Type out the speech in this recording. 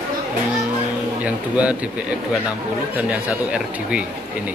Yang dua DBX 260 dan yang satu RDW ini.